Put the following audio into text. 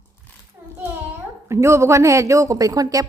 เดี๋ยว อยู่เป็นคนเฮ็ดอยู่ก็เป็นคนเก็บ